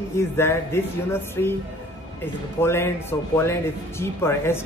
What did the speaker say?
Is that this university is in Poland, so Poland is cheaper as